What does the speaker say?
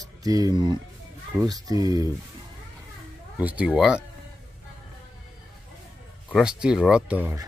Krusty what? Krusty Rotor.